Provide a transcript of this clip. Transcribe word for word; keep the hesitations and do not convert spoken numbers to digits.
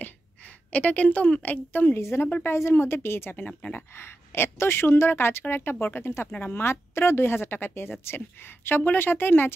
এটা কিন্তু একদম রিজনেবল প্রাইসের মধ্যে পেয়ে যাবেন আপনারা। এত সুন্দর কাজ করা একটা বোরকা কিন্তু আপনারা মাত্র দুই হাজার টাকায় পেয়ে যাচ্ছেন। সবগুলোর সাথেই ম্যাচ।